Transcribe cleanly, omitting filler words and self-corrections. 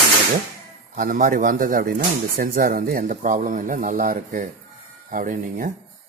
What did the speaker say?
அந்த மாதிரி வந்தது அப்படின்னா இந்த சென்சார் வந்து எந்த ப்ராப்ளமும் இல்லை, நல்லா இருக்குது அப்படின்னு நீங்கள்.